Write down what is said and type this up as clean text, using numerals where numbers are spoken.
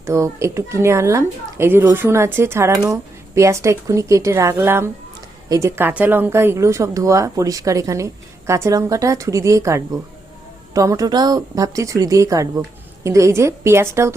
তো একটু কিনে আনলাম। এই যে রসুন আছে ছাড়ানো, পেঁয়াজটা এক্ষুনি কেটে রাখলাম। এই যে কাঁচা লঙ্কা, এগুলো সব ধোয়া পরিষ্কার। এখানে কাঁচা লঙ্কাটা ছুরি দিয়েই কাটবো, টমেটোটাও ভাবছি ছুরি দিয়েই কাটবো, কিন্তু এই যে পেঁয়াজটাও।